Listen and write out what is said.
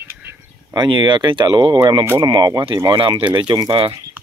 Ở như cái trà lúa OM 5451 á, thì mỗi năm thì Lê Trung ta.